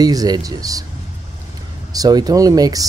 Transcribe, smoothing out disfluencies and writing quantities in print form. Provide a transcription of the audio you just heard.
These edges. So it only makes